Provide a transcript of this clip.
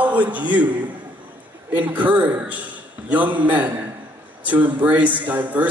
How would you encourage young men to embrace diversity?